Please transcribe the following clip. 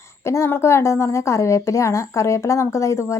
പിന്നെ നമുക്ക് വേണ്ടതെന്ന് പറഞ്ഞാൽ കറിവേപ്പിലയാണ്. കറിവേപ്പില നമുക്കിത് ഇതുപോലെ.